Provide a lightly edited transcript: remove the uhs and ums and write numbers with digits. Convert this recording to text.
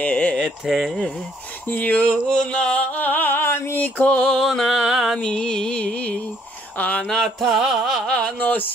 て、ゆなみこなみ、あなたの。